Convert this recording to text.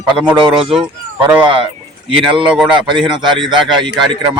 13వ రోజు కొరవ ఈ నెలలో కూడా 15వ తారీఖు దాకా ఈ కార్యక్రమం.